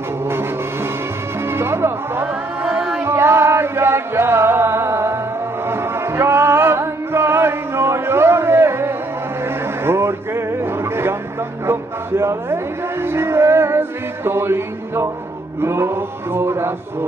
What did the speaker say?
Todo, todo. Ay, ay, ay, ay. Canta y no llores, porque cantando se alegra el cielito lindo los corazones.